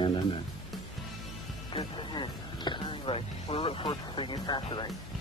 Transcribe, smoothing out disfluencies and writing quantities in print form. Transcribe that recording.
No, no, no. Good to hear. Anyway, we'll look forward to seeing you Saturday.